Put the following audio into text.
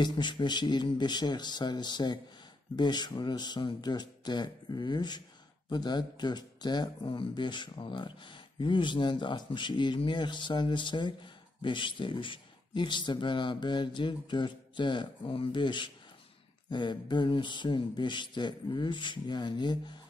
75-i 25-ə ixtisar etsək, 5 vurulsun 4-də 3, bu da 4-də 15 olar. 100 ilə də 60-ı 20-yə ixtisar etsək, 5-də 3. X də bərabərdir 4-də 15 bölünsün 5-də 3, yəni.